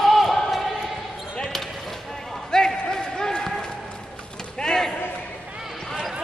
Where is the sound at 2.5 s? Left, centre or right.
Centre.